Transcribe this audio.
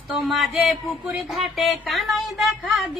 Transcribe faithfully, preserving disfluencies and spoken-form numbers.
তো মাঝে পুকুর ঘাটে কানাই দেখা।